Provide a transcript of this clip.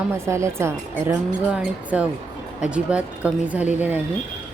मसाल्याचा रंग आणि चव अजिबात कमी झालेले नाही.